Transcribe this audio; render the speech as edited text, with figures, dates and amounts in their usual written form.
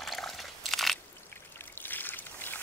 (no speech)